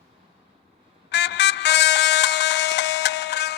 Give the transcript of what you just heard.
(no speech)